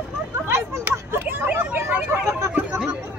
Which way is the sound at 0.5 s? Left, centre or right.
Right.